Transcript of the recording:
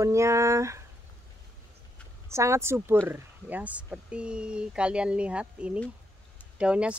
Daunnya sangat subur ya, seperti kalian lihat ini daunnya.